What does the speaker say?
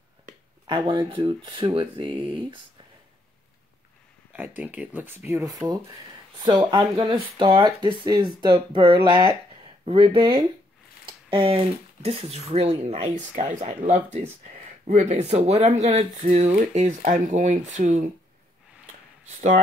I want to do two of these. I think it looks beautiful. So I'm going to start. This is the burlap ribbon. And this is really nice, guys. I love this ribbon. So what I'm going to do is I'm going to start.